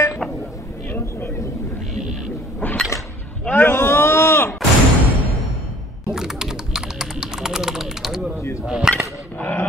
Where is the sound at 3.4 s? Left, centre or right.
Left.